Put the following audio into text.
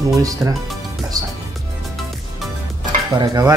Nuestra lasaña. Para acabar.